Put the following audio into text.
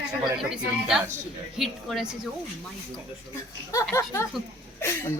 এপিসোডটা hit করেছে যে ও মাই god.